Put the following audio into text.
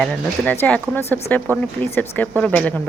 যারা নতুন আছে, এখনও সাবস্ক্রাইব করনি, প্লিজ সাবস্ক্রাইব করো, বেল আইকন।